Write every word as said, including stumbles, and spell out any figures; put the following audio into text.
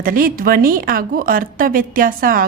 ಧ್ವನಿ ಹಾಗೂ ಅರ್ಥ ವ್ಯತ್ಯಾಸ.